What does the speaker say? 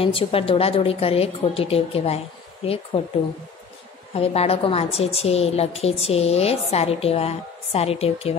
Bench ઉપર દોડાદોડી કરે એ ખોટી ટેવ કહેવાય, એ ખોટું. હવે બાળકો વાંચે છે, લખે છે, એ સારી ટેવ કહેવાય.